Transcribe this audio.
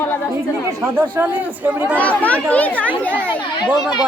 পিকনিকের সদস্য হলে সেমড়ি মানুষ বৌমা।